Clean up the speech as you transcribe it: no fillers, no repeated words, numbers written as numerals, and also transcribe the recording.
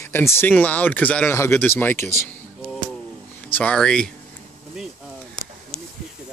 And sing loud, because I don't know how good this mic is. Oh. Sorry. Let me take it.